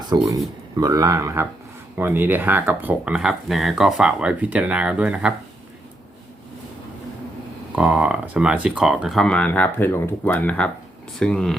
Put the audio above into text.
0บนล่างนะครับ วันนี้ได้ 5 กับ 6 นะครับยังไงก็ฝากไว้พิจารณากันด้วยนะครับ ก็สมาชิกขอกันเข้ามานะครับ ให้ลงทุกวันนะครับ ซึ่ง